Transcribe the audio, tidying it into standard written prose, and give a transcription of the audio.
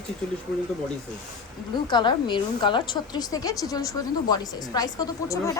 46 পর্যন্ত body size. Blue colour, maroon colour, 36 থেকে 46 পর্যন্ত body size. Price কত পড়ছে ভাই?